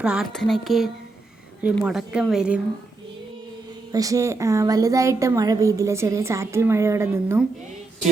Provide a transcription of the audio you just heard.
പ്രാർത്ഥനയ്ക്ക് ഒരു മുടക്കം വരും. പക്ഷേ വലുതായിട്ട് മഴ പെയ്തില്ല, ചെറിയ ചാറ്റൽ മഴയോടെ നിന്നു.